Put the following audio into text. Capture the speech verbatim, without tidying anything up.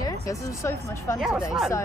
This was so much fun Yeah, it was today. fun. So.